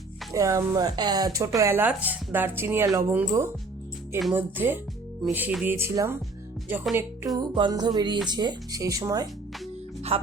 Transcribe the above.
ছোটো এলাচ, দারচিনি আর লবঙ্গ এর মধ্যে মিশিয়ে দিয়েছিলাম। যখন একটু গন্ধ বেরিয়েছে সেই সময় হাফ